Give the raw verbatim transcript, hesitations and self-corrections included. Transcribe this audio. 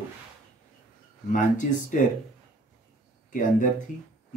Manchester के अंदर थी।